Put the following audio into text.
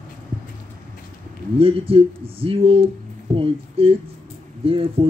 Negative 0.8 there for.